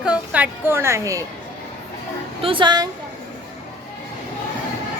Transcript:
काटकोन आहे. तू सांग.